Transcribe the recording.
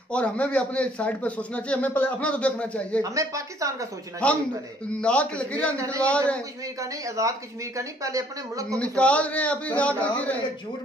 और हमें भी अपने साइड पर सोचना चाहिए, हमें पहले अपना तो देखना चाहिए। हमें पाकिस्तान का सोचना चाहिए पहले। नाक लकीरें निकलवा रहे हैं, कश्मीर का नहीं, आजाद कश्मीर का नहीं, पहले अपने मुल्क को निकाल रहे हैं, अपनी नाक लकीरें। झूठ।